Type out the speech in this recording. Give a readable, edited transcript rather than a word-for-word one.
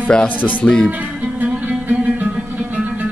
Fast asleep.